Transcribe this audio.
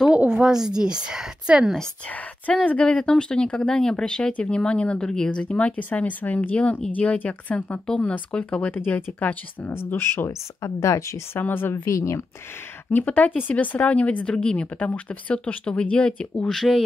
Что у вас здесь? Ценность. Ценность говорит о том, что никогда не обращайте внимания на других. Занимайтесь сами своим делом и делайте акцент на том, насколько вы это делаете качественно, с душой, с отдачей, с самозабвением. Не пытайтесь себя сравнивать с другими, потому что все то, что вы делаете, уже